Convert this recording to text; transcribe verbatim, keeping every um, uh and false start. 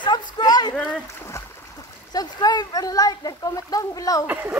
Subscribe! Subscribe and like and comment down below.